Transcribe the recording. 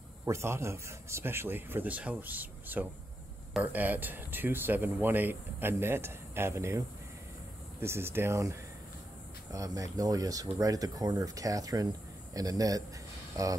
Were thought of especially for this house. So we are at 2718 Annette Avenue. This is down Magnolia, so we're right at the corner of Catherine and Annette.